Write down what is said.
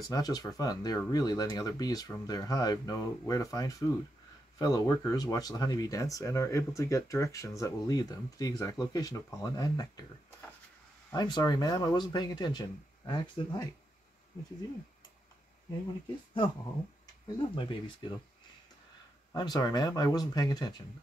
It's not just for fun. They are really letting other bees from their hive know where to find food. Fellow workers watch the honeybee dance and are able to get directions that will lead them to the exact location of pollen and nectar. I'm sorry, ma'am, I wasn't paying attention. I accidentally... Hi. What you do? Yeah, you want to kiss? Oh, I love my baby Skittle. I'm sorry, ma'am, I wasn't paying attention.